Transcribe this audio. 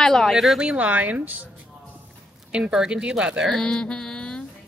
My life. Literally lined in burgundy leather.